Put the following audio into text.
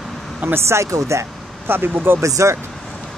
I'm a psycho that probably will go berserk.